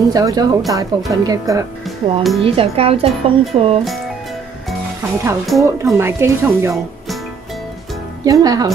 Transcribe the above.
走咗好大部分嘅腳。黃耳就膠質豐富，猴頭菇同埋姬松茸，因為猴。